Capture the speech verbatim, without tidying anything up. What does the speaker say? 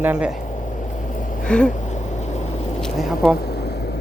นั่นแหละ ไปครับผม